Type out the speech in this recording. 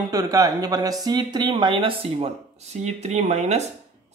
M2 இருக்கா? இங்கே பாருங்க, C3 minus C1, C3 minus.